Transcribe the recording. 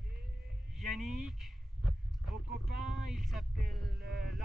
Yannick, mon copain, il s'appelle.